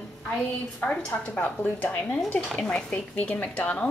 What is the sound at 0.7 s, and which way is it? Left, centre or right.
A woman's voice, centre.